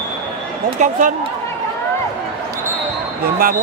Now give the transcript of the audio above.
Bóng trong sân. Điểm 3-4.